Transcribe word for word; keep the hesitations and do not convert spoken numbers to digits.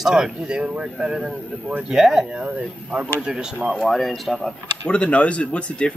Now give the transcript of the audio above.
Oh, dude, they would work better than the boards. Yeah. You know, they, our boards are just a lot wider and stuff. What are the noses? What's the difference?